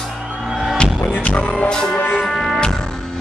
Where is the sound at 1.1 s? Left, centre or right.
Left.